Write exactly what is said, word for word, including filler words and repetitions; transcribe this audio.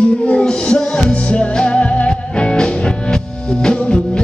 You sunshine.